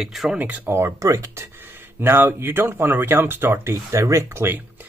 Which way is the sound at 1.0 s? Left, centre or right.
Right.